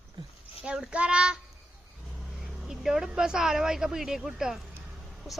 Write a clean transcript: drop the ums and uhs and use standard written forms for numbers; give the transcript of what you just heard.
എവിടുക്കാറാ? ഇന്നോട് ഇപ്പൊ സാധനം വാങ്ങിക്കാൻ പീടിയേക്ക് വിട്ടാ.